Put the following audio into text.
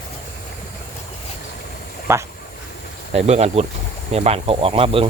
ไปเบิ่งอันพุ่นแม่บ้านเขาออกมาเบิ่ง